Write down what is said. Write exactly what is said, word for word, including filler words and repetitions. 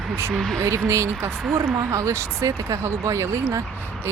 В общем, рівненька форма, але ж це така голуба ялина.